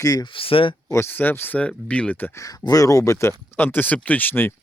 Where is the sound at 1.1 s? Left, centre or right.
Left.